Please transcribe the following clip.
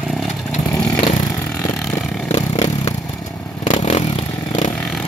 (no speech)